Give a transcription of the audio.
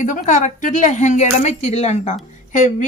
ഇതും കറക്റ്റ് ഒരു ലെഹങ്കയുടെ മെറ്റീരിയൽ ആണ് കേട്ടോ. ഹെവി.